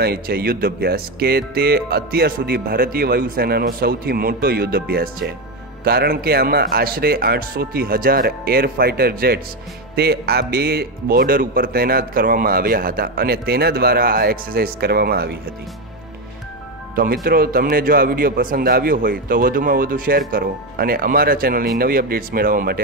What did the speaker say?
છે યુદ્ધ અભ્યાસ કે તે અત્યાર સુધી ભારતીય વાયુસેનાનો સૌથી મોટો યુદ્ધ અભ્યાસ છે, કારણ કે આમાં આશરે 800થી 1000 air fighter jets તે આ બે બોર્ડર ઉપર તૈનાત કરવામાં આવ્યા હતા અને તેના દ્વારા આ એક્સરસાઇઝ કરવામાં આવી હતી. તો મિત્રો, તમને જો આ વિડીયો પસંદ આવ્યો હોય તો વધુમાં વધુ શેર કરો અને અમારા ચેનલની નવી અપડેટ્સ મેળવવા માટે.